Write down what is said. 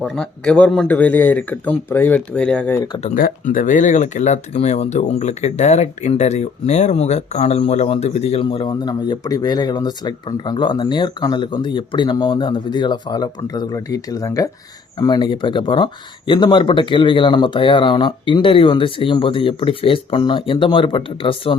போகிறோன்னா, கவர்மெண்ட் வேலையாக இருக்கட்டும், ப்ரைவேட் வேலையாக இருக்கட்டுங்க, இந்த வேலைகளுக்கு எல்லாத்துக்குமே வந்து உங்களுக்கு டைரக்ட் இன்டர்வியூ, நேர்முக காணல் மூலம் வந்து விதிகள் மூலம் வந்து நம்ம எப்படி வேலைகள் வந்து செலக்ட் பண்ணுறாங்களோ, அந்த நேர்காணலுக்கு வந்து எப்படி நம்ம வந்து அந்த விதிகளை ஃபாலோ பண்ணுறதுக்குள்ள டீட்டெயில் தாங்க நம்ம இன்றைக்கி பார்க்க போகிறோம். எந்த மாதிரிப்பட்ட கேள்விகளை நம்ம தயாராகணும், இன்டர்வியூ வந்து செய்யும்போது எப்படி ஃபேஸ் பண்ணணும், எந்த மாதிரிப்பட்ட ட்ரெஸ் வந்து.